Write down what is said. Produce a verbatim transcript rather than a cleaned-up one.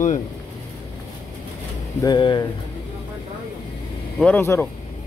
De... De... Número cero.